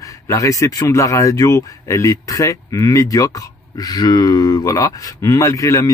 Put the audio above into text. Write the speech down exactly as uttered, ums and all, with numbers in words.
La réception de la radio, elle est très médiocre. Je, voilà, malgré la mise